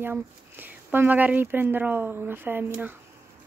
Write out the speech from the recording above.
Vediamo. Poi magari riprenderò una femmina.